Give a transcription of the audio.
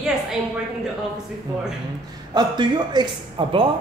Yes, I'm working in the office before. Do you ex abroad?